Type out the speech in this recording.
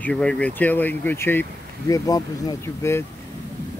Your right rear taillight in good shape. Rear bumper's not too bad.